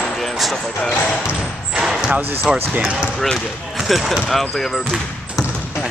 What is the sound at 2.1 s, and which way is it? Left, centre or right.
Speech, right.